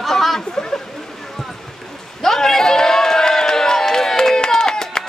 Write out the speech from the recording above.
Aha. Dobre si to.